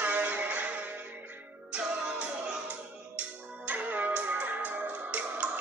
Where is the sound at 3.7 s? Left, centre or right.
Right.